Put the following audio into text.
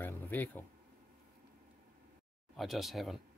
Around the vehicle. I just haven't